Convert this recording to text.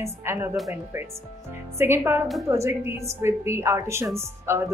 And other benefits. Second part of the project deals with the artisans, the